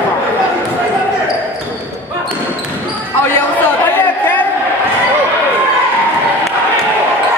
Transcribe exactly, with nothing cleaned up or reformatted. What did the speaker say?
Oh yeah, what's up? Oh yeah, Kevin.